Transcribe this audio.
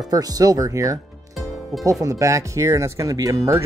First silver here. We'll pull from the back here, and that's going to be